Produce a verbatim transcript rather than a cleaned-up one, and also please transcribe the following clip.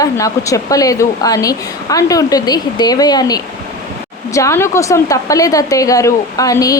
నాకు చెప్పలేదు అని అంటూ ఉంటుంది దేవయాని. జాను కోసం తప్పలేదు అత్తయ్య గారు అని.